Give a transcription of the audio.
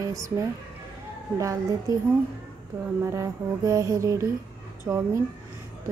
इसमें डाल देती हूँ। तो हमारा हो गया है रेडी चाउमीन। तो।